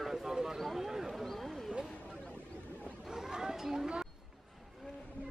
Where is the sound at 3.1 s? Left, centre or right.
Centre.